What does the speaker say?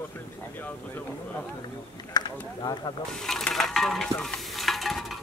In die auto zelf. Ja, hij gaat wel. Hij gaat zo niet zo.